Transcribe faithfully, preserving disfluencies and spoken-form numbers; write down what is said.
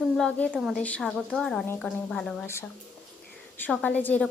ব্লগে তোমাদের স্বাগত আর অনেক অনেক ভালোবাসা। সকালে যেরকম।